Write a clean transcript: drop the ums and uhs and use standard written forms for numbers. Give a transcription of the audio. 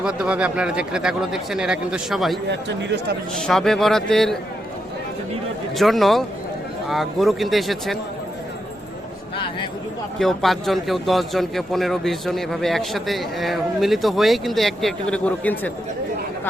সারিবদ্ধভাবে আপনারা যে ক্রেতাগুলো দেখছেন, এরা কিন্তু সবাই শবে বরাতের জন্য গরু কিনতে এসেছেন। কেউ 5 জন, কেউ 10 জন, কেউ 15-20 জন, এভাবে একসাথে মিলিত হয়েই কিন্তু একটি একটি করে গরু কিনছেন।